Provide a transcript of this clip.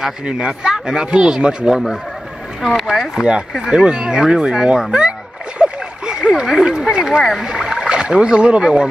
Afternoon nap, and that pool was much warmer. Oh, it was? Yeah. It was really warm. Yeah. It's pretty warm. It was a little bit warmer.